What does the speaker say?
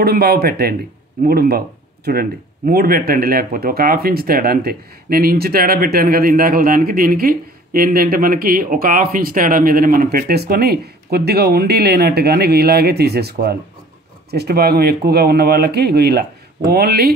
3.25 పెట్టండి, 3.25 చూడండి, 3 పెట్టండి, లేకపోతే ఒక హాఫ్ ఇంచ్ తేడా అంతే. నేను ఇంచు తేడా పెట్టాను కదా ఇందాక దానికి, దీనికి ఏంటంటే మనకి ఒక హాఫ్ ఇంచ్ తేడా మీదనే మనం పెట్టేసుకొని కొద్దిగా ఉండి లేనట్టుగానే ఇలాగే తీసేసుకోవాలి. చెస్ట్ భాగం ఎక్కువగా ఉన్న వాళ్ళకి ఇలా ఓన్లీ.